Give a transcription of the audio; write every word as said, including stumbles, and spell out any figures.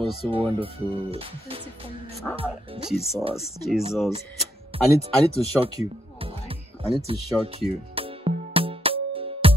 Was so wonderful. Ah, Jesus, Jesus. I need, I need to shock you. I need to shock you.